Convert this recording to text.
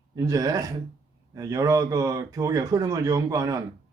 이제 여러 그 교육의 흐름을 연구하는.